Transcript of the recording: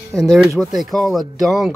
And there's what they call a dongle.